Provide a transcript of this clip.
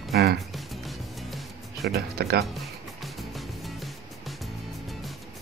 Nah, sudah tegak.